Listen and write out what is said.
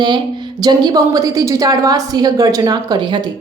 જંગી બહુમતીથી જીતાડવા સિંહ ગર્જના કરી હતી.